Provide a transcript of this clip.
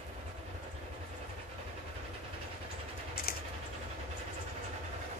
(no speech)